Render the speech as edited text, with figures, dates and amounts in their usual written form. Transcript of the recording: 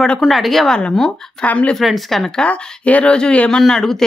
పడకుండా అడిగేవాళ్ళము, family friends కనుక. ఏ రోజు ఏమన్నా అడిగితే.